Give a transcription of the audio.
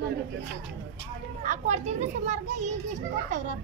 ಆ ಕೊಡ್ತಿದ್ರು ಸುಮಾರ್ಗ, ಈಗ ಇಷ್ಟು ಕೊಟ್ಟವ್ರ.